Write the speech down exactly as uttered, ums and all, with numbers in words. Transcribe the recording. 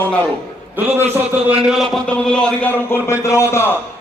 ఉన్నారు. దురదృష్టవశాత్తు రెండు వేల పంతొమ్మిదిలో అధికారం కోల్పోయిన తర్వాత.